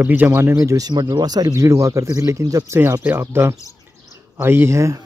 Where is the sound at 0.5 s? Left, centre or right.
Right.